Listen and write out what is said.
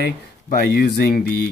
By using the